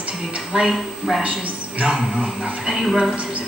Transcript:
Sensitivity to light, rashes. No, nothing. Any relatives?